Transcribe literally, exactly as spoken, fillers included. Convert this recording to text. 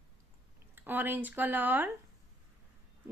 Orange colour.